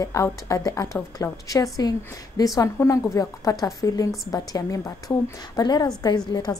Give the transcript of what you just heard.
The Art of Clout Chasing. This one, huna nguvu ya kupata feelings but ya mimba tu. But let us, guys, let us.